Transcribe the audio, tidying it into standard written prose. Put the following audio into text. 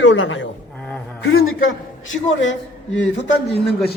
올라가요. 아하. 그러니까 시골에 이 솥단지 있는 것이.